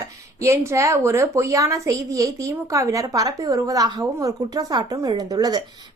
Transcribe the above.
என்ற ஒரு பொய்யான செய்தியை திமுகவினர் பரப்பி வருவதாகவும் ஒரு குற்றச்சாட்டும் எழுந்துள்ளது.